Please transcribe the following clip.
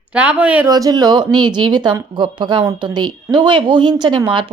రాబోయే రోజుల్లో నీ జీవితం గొప్పగా ఉంటుంది. నువ్వే ఊహించని మార్పు.